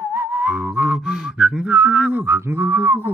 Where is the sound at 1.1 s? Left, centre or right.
Centre.